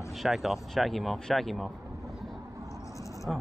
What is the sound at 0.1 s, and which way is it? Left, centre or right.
Speech, centre.